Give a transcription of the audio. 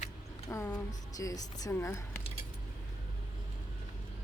O, gdzie jest cena?